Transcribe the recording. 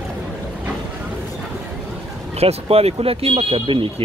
Presque باري كلها كيما هكا بني.